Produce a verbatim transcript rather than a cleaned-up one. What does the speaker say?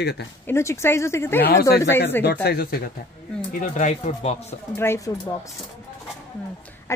ಸಿಗುತ್ತೆ. ಇನ್ನು ಚಿಕ್ಕ ಸೈಜು ಸಿಗುತ್ತೆ, ಇನ್ನು ದೊಡ್ಡ ಸೈಜ್ ಸಿಗುತ್ತೆ. ದೊಡ್ಡ ಸೈಜು ಸಿಗುತ್ತೆ. ಇದು dry fruit box. Dry fruit box.